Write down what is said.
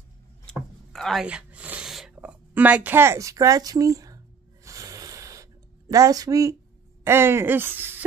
My cat scratched me last week, and it's